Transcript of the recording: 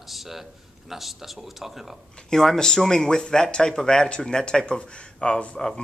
That's what we're talking about. You know, I'm assuming with that type of attitude and that type of